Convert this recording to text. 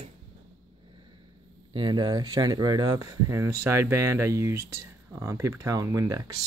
And shine it right up. And the sideband I used paper towel and Windex.